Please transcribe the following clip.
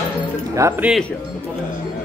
Capricha.